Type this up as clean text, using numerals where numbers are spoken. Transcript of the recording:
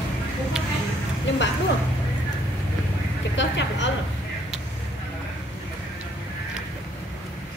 ខ្ញុំបាក់ដួសចង្កឹះចាប់ល្អិល។